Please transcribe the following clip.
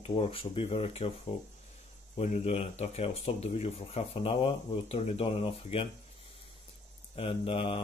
Work, so be very careful when you're doing it. Okay, I'll stop the video for half an hour. We'll turn it on and off again, and